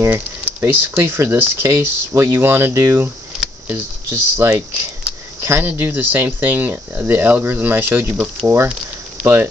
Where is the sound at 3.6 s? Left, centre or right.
Right.